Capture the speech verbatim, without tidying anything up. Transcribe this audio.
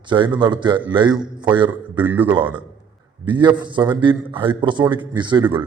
China നടത്തിയ live fire ഡ്രില്ലുകളാണ്. D F seventeen hypersonic മിസൈലുകൾ.